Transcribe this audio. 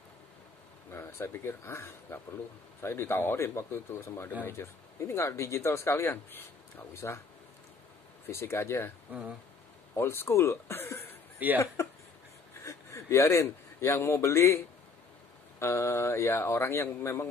Nah, saya pikir, ah, nggak perlu. Saya ditawarin waktu itu sama The Major. Ini nggak digital sekalian? Nggak usah. Fisik aja. Old school. Biarin yang mau beli ya orang yang memang.